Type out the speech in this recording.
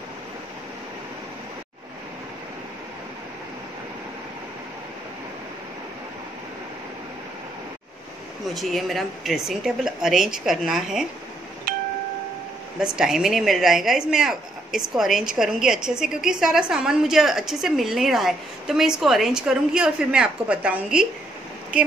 मुझे ये मेरा dressing table arrange करना है, बस टाइम ही नहीं मिल रहा है गाइस। मैं इसको अरेंज करूँगी अच्छे से, क्योंकि सारा सामान मुझे अच्छे से मिल नहीं रहा है, तो मैं इसको अरेंज करूँगी और फिर मैं आपको बताऊँगी कि।